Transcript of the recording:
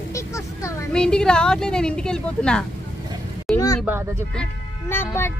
మీ ఇంటికి రావట్లేదు, నేను ఇంటికి వెళ్ళిపోతున్నా. ఏం నీ బాధ చెప్పు.